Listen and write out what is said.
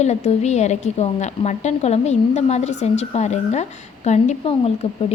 தூவி இறக்கிக்கோங்க. மட்டன் குழம்பு இந்த மாதிரி செஞ்சு பாருங்கள், கண்டிப்பாக உங்களுக்கு பிடிக்கும்.